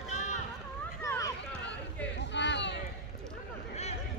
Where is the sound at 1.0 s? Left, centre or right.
Centre.